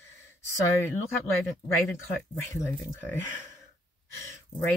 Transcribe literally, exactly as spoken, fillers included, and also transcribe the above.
So look up Raven, Ravenclaw, Ravenclaw,